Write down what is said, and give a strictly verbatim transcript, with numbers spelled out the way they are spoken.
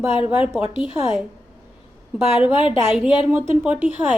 বারবার পটি হয়, বারবার ডায়রিয়ার মতন পটি হয়।